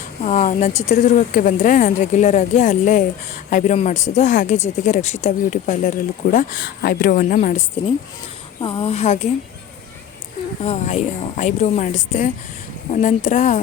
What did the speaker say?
ನಾನು ಚಿತ್ರದುರ್ಗಕ್ಕೆ ಬಂದರೆ ನಾನು ರೆಗ್ಯುಲರಾಗಿ ಅಲ್ಲೇ ಐಬ್ರೋ ಮಾಡಿಸೋದು. ಹಾಗೆ ಜೊತೆಗೆ ರಕ್ಷಿತಾ ಬ್ಯೂಟಿ ಪಾರ್ಲರಲ್ಲೂ ಕೂಡ ಐಬ್ರೋವನ್ನು ಮಾಡಿಸ್ತೀನಿ. ಹಾಗೆ ಐಬ್ರೋ ಮಾಡಿಸ್ದೆ ನಂತರ.